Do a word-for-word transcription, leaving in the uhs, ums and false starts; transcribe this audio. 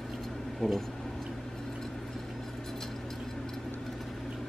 Hold on.